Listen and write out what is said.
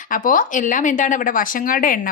അപ്പോൾ എല്ലാം എന്താണ് ഇവിടെ? വശങ്ങളുടെ എണ്ണം.